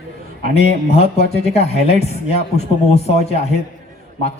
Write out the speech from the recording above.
आणि महत्त्वाचे जे काय हायलाईट्स या पुष्प महोत्सवाचे आहेत, मागच्या.